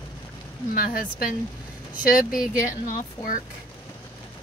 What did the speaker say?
My husband should be getting off work.